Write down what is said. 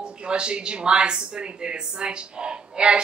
Que eu achei demais, super interessante, é a